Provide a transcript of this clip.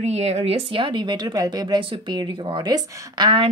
Yeah, levator palpebrae superioris. And